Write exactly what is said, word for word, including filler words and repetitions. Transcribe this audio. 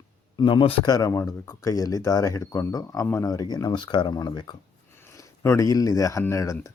ನಮಸ್ಕಾರ ಮಾಡಬೇಕು. ಕೈಯಲ್ಲಿ ದಾರ ಹಿಡ್ಕೊಂಡು ಅಮ್ಮನವರಿಗೆ ನಮಸ್ಕಾರ ಮಾಡಬೇಕು. ನೋಡಿ, ಇಲ್ಲಿದೆ ಹನ್ನೆರಡು ಅಂತ.